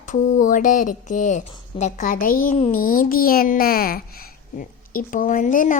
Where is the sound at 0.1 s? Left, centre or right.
Left.